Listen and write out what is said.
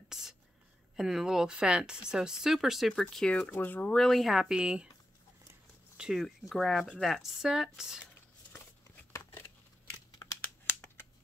And then the little fence. So super, super cute. Was really happy to grab that set.